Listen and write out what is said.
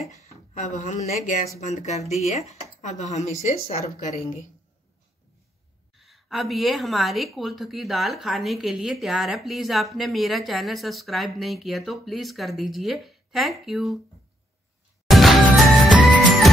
अब हमने गैस बंद कर दी है। अब हम इसे सर्व करेंगे। अब ये हमारी कुल्थ की दाल खाने के लिए तैयार है। प्लीज़ आपने मेरा चैनल सब्सक्राइब नहीं किया तो प्लीज़ कर दीजिए। Thank you.